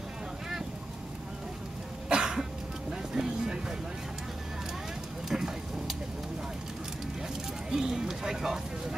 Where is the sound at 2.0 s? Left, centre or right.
Centre.